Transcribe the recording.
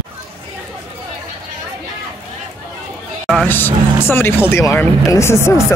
Gosh, somebody pulled the alarm, and this is so silly.